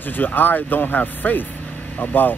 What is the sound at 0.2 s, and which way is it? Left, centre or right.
Speech, left.